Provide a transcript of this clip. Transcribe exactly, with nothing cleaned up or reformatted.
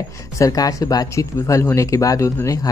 सरकार से बातचीत विफल होने के बाद उन्होंने।